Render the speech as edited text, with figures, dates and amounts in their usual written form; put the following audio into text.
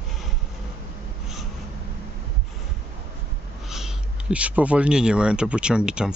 Jakieś spowolnienie mają te pociągi tam.